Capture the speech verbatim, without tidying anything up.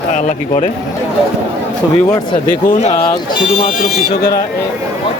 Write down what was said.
আল্লাহ কি করে। তো ভিউয়ার্স দেখুন, আহ, শুধুমাত্র কৃষকেরা এ-